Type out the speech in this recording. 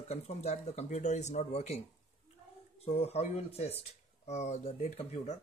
Confirm that the computer is not working. So how you will test the dead computer?